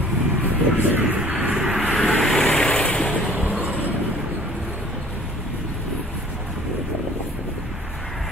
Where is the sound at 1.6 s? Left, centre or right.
Centre.